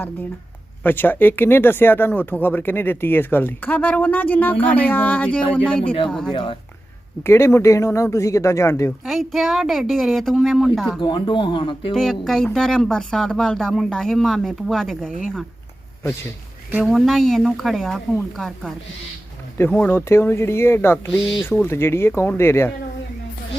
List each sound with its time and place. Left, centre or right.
0.8 s speech: left; by 6.3 s centre
7.3 s speech: left
9.0 s speech: centre
16.8 s speech: centre
19.9 s speech: left